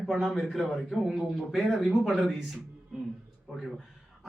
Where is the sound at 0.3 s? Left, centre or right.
Centre.